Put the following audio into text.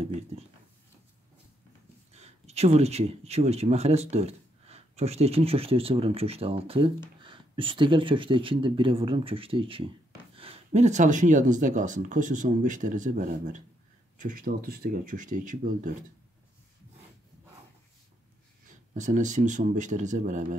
1-dir. 2 vur 2, 2 vur 2, məxrəc 4. Kökdə 2-ni kökdə 3-ə vururam, kökdə 6. Üstəgəl kökdə 2-ni də 1-ə vururam, kökdə 2. Belə çalışın, yadınızda qalsın. Kosinus 15 dərəcə bərabər. Kökdə 6 üstəgəl kökdə 2 böl 4. Məsələn, sinus 15 dərəcə bərabər.